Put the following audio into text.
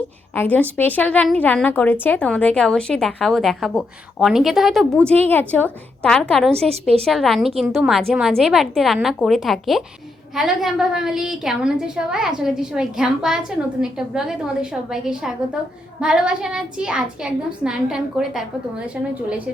একজন স্পেশাল রান্নি রান্না করেছে, তোমাদেরকে অবশ্যই দেখাবো। অনেকে তো হয়তো বুঝেই গেছো, তার কারণ সেই স্পেশাল রান্নি কিন্তু মাঝে মাঝেই বাড়িতে রান্না করে থাকে। হ্যালো ঘ্যাম্পা ফ্যামিলি, কেমন আছে সবাই? আশা করছি সবাই ঘ্যাম্পা আছে। নতুন একটা ব্লগে তোমাদের সবাইকে স্বাগত, ভালোবাসা জানাচ্ছি। আজকে একদম স্নান টান করে তারপর তোমাদের সামনে চলে এসেছি।